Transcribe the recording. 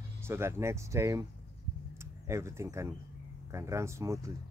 so that next time everything can run smoothly.